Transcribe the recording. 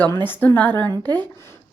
గమనిస్తున్నారు అంటే.